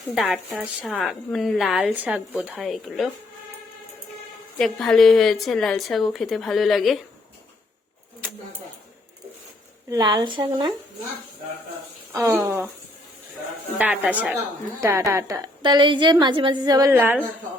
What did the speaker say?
ডাঁটা শাক, মানে লাল শাক বোধ হয় এগুলো। দেখ ভালোই হয়েছে, লাল শাকও খেতে ভালো লাগে। লাল শাক না? ও ডাঁটা শাক, ডাঁটা। তাহলে এই যে মাঝে মাঝে যে আবার লাল।